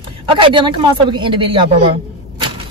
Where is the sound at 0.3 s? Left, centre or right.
Centre.